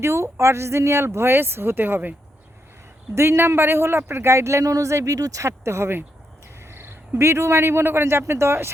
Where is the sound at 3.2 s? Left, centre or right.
Right.